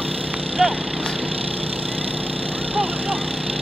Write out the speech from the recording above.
Go! Go, go!